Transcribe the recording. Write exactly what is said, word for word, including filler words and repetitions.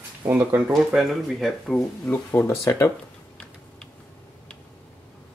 On the control panel we have to look for the setup.